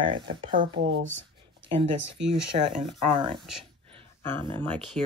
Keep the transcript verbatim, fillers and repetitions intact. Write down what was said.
The purples and this fuchsia and orange. Um, and like here.